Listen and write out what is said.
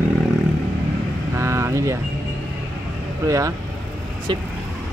Nah, ini dia. Bro ya. Sip.